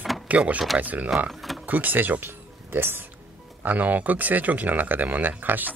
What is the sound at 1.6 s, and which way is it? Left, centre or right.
Speech, right.